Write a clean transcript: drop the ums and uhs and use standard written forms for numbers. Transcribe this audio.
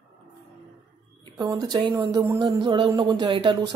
இப்போ வந்து செயின் வந்து முன்னே இருந்ததோட இன்னும் கொஞ்சம் லைட்டாக லூஸ்.